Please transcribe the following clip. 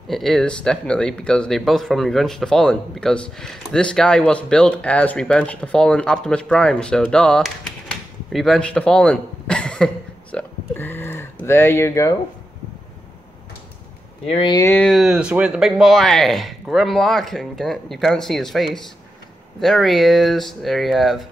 It is, definitely, because they're both from Revenge of the Fallen, because this guy was built as Revenge of the Fallen Optimus Prime, so duh, Revenge of the Fallen. So, there you go. Here he is with the big boy, Grimlock, and you can't see his face. There he is. There you have.